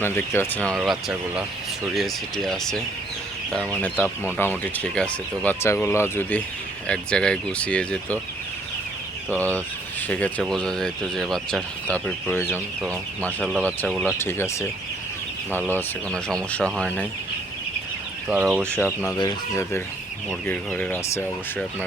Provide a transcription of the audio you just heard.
আপনারা দেখতে পাচ্ছেন আমার বাচ্চাগুলা ছড়িয়ে ছিটিয়ে আছে, তার মানে তাপ মোটামুটি ঠিক আছে। তো বাচ্চাগুলো যদি এক জায়গায় গুছিয়ে যেত তো সেক্ষেত্রে বোঝা যেত যে বাচ্চার তাপের প্রয়োজন। তো মাশাআল্লাহ বাচ্চাগুলো ঠিক আছে, ভালো আছে, কোনো সমস্যা হয় নাই। তো আর অবশ্যই আপনাদের যাদের মুরগির ঘরের আছে অবশ্যই আপনারা।